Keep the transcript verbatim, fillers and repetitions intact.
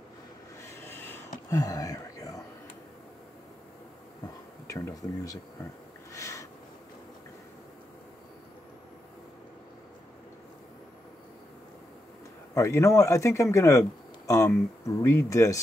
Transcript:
Ah, there we go. Oh, I turned off the music. All right. All right, you know what? I think I'm gonna um, read this.